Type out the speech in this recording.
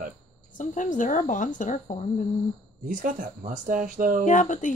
Sometimes there are bonds that are formed and... He's got that mustache, though. Yeah, but the